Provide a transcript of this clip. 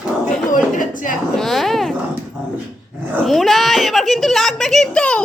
হ্যাঁ মুনাই, এবার কিন্তু লাগবে কিন্তু।